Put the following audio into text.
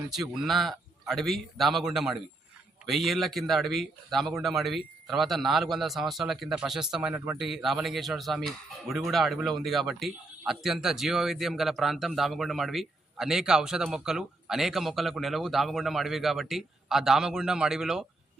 నుంచి ఉన్న అడవి దామగుండం అడవి. 1000 ఏళ్ల కింద అడవి దామగుండం అడవి. తర్వాత 400 సంవత్సరాల కింద ప్రశస్తమైనటువంటి రామలింగేశ్వర స్వామి గుడి కూడా అడవిలో ఉంది కాబట్టి అత్యంత జీవవైద్యం గల ప్రాంతం దామగుండం అడవి. అనేక ఔషధ మొక్కలు, అనేక మొక్కలకు నెలవు దామగుండం అడవి కాబట్టి ఆ దామగుండం అడవిలో.